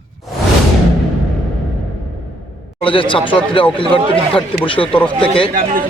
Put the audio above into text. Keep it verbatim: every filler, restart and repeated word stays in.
কলেজের ছাত্রছাত্রীরা অখিল ভারতীয় বিদ্যার্থী পরিষদের তরফ থেকে।